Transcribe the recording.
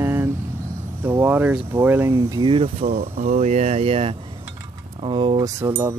And the water's boiling beautiful. Oh yeah, yeah. Oh, so lovely.